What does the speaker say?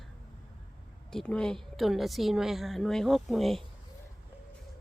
ติดหน่วยต้นละสี่หน่วย ห้าหน่วย หกหน่วย